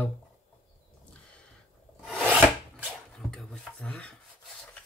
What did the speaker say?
I'll go with that.